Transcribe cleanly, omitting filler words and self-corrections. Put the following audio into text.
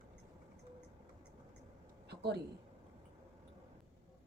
벽걸이.